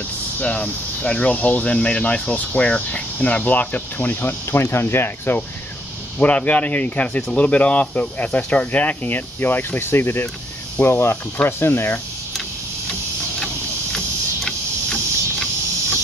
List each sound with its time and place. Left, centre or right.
0.4 s speech: left
6.1 s speech: left
13.9 s a sound: centre